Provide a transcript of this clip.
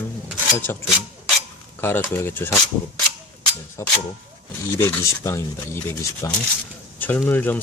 살짝 좀 갈아줘야겠죠. 샤프로. 네, 샤프로. 220방입니다. 220방. 철물 좀.